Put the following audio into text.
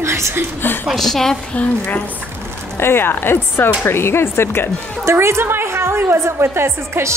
The champagne dress. Yeah, it's so pretty. You guys did good. The reason why Hallie wasn't with us is because